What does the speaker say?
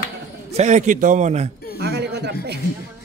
Se desquitó, mona. Hágale contrapeso.